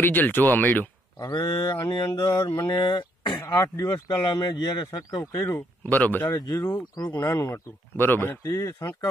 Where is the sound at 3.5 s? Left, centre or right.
Left.